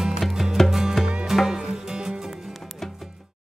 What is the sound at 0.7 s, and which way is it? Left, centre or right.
Music, centre.